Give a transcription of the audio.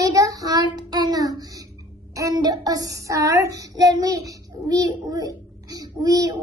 A heart and a star. Then we.